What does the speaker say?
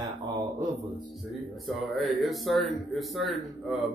All of us. See, so hey, it's certain.